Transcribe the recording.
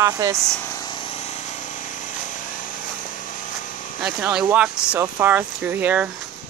Office. I can only walk so far through here.